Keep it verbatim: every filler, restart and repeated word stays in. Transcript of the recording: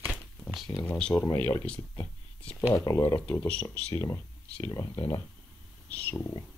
Ja siinä on sormenjälki sitten. Siis pääkallo erottuu tuossa silmä, silmä, nenä, suu.